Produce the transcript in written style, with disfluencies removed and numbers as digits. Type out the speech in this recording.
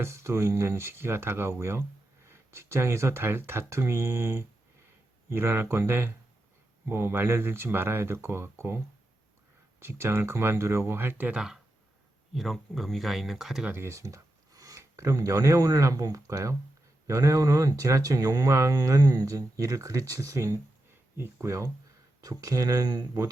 수도 있는 시기가 다가오고요. 직장에서 다툼이 일어날 건데 뭐 말려들지 말아야 될 것 같고 직장을 그만두려고 할 때다. 이런 의미가 있는 카드가 되겠습니다. 그럼 연애운을 한번 볼까요? 연애운은 지나친 욕망은 이제 이를 그르칠 수 있고요. 좋게는